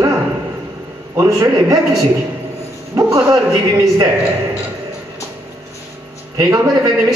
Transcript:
Ha. Onu söyleyeyim, herkesin. Bu kadar dibimizde. Peygamber Efendimiz.